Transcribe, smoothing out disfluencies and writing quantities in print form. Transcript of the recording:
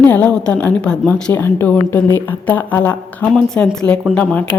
ఎలా అవుతాను అని పద్మాక్షి అంటూ ఉంటుంది. అత్త అలా కామన్ సెన్స్ లేకుండా.